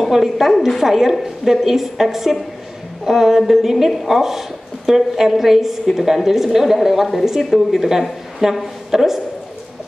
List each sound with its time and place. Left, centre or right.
0.0 s a woman's voice: centre